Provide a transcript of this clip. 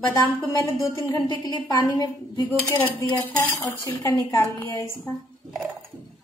बादाम को मैंने 2-3 घंटे के लिए पानी में भिगो के रख दिया था और छिलका निकाल लिया है इसका।